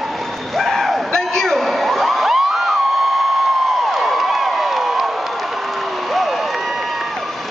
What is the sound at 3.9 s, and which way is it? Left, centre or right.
Crowd, centre.